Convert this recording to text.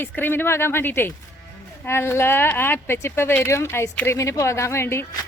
ഐസ്ക്രീമിന് പോകാൻ വേണ്ടിട്ടേ. അല്ല, ആ അപ്പച്ചിപ്പ വരും ഐസ്ക്രീമിന് പോകാൻ വേണ്ടി.